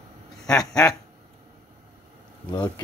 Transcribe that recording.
Look